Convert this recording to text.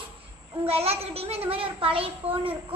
உங்கள் எல்லாத்துக்கிட்டையுமே இந்த மாதிரி ஒரு பழைய ஃபோன் இருக்கும்.